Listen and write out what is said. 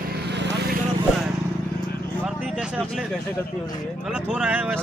भर्ती गलत हो रहा है, भर्ती जैसे अगले कैसे गलती हो रही है, गलत हो रहा है वैसे।